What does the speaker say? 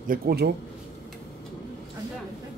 얘 꼬줘? 아니야.